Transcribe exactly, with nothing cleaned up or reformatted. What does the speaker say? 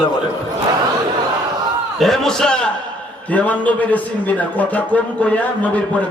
বলেন। হে মুসা, তুই আমার নবীরে চিনবি না, কথা কম কইয়া নবীর পরে।